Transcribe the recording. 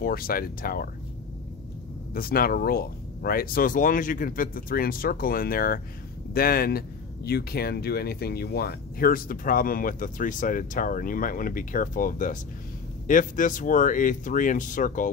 Four-sided tower. That's not a rule, right? So as long as you can fit the 3-inch circle in there, then you can do anything you want. Here's the problem with the three-sided tower, and you might want to be careful of this. If this were a 3-inch circle,